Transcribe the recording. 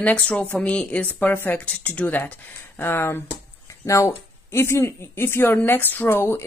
Next row for me is perfect to do that. Now, if your next row